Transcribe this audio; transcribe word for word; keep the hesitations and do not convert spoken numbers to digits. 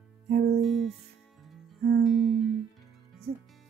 I believe, um, is it?